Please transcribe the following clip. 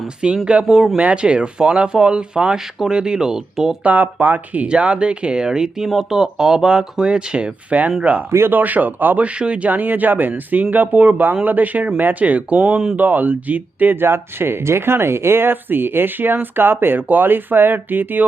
Singapore ম্যাচের ফলাফল ফাঁস করে দিল তোতা পাখি, যা দেখে রীতিমতো অবাক হয়েছে ফ্যানরা। প্রিয় দর্শক, অবশ্যই জানিয়ে যাবেন সিঙ্গাপুর বাংলাদেশের ম্যাচে কোন দল জিততে যাচ্ছে। যেখানে এএফসি এশিয়ান কাপের কোয়ালিফায়ার তৃতীয়